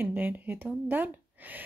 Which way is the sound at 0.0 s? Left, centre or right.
Right.